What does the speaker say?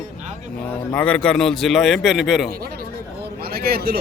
నాగర్ కర్నూలు జిల్లా. ఏం పేరు నీ పేరు?